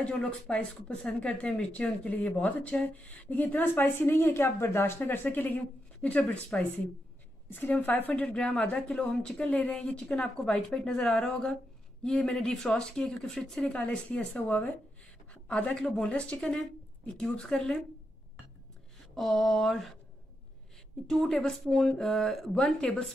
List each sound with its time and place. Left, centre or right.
0.5 s a woman's voice: left
6.0 s speech: left
7.5 s a woman's voice: left; by 16.1 s centre
16.1 s speech: left
19.1 s mantra: centre
21.1 s speech: centre
22.6 s speech: centre